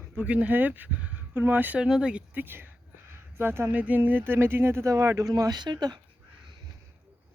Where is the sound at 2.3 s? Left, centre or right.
Right.